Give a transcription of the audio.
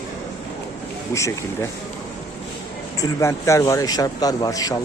Bu şekilde. Tülbentler var, eşarplar var, şallar.